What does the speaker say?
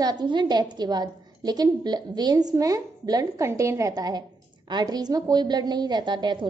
जाती हैं डेथ के बाद, लेकिन वेन्स में ब्लड कंटेन रहता है, आर्टरीज में कोई ब्लड नहीं रहता डेथ।